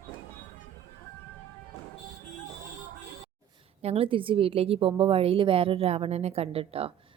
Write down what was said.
ഞങ്ങൾ തിരിച്ച് വീട്ടിലേക്ക് പോകുമ്പോൾ വഴിയിൽ വേറൊരു രാവണനെ കണ്ടിട്ടോ.